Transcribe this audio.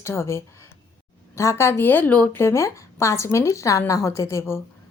হবে। ঢাকা দিয়ে লো ফ্লেমে 5 মিনিট রান্না হতে দেব।